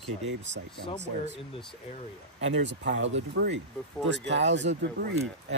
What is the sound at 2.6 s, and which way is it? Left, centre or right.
Speech, right.